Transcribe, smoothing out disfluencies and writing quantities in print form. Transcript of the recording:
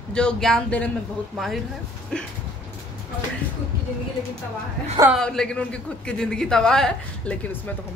जो ज्ञान देने में बहुत माहिर है। और उनकी खुद की जिंदगी लेकिन तबाह है। हाँ, लेकिन उनकी खुद की ज़िंदगी तबाह है, लेकिन उसमें तो हम।